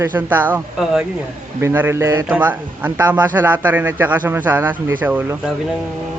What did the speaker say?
Sa isang tao. Oo, yun nga. Binaril eh, ang tama sa lata rin at saka sa mansanas, hindi sa ulo. Sabi ng